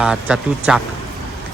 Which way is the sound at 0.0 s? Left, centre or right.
Centre.